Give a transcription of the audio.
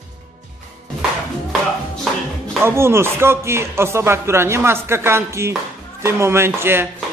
Obunu skoki, osoba, która nie ma skakanki w tym momencie.